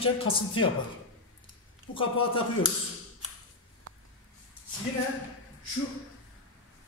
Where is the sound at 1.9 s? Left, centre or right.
Centre.